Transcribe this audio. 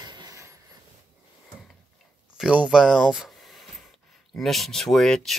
Fuel valve, ignition switch.